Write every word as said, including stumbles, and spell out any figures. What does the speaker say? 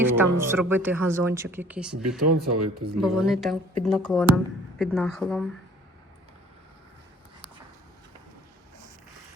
Там зробити газончик якийсь. Бетон залити зліва. Бо вони там під наклоном, під нахилом.